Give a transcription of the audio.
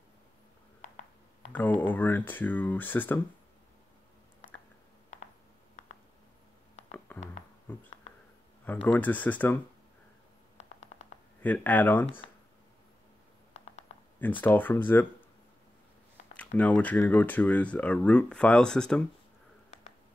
Go over into System. Go into System, hit Add-ons, install from zip. Now what you're going to go to is a root file system.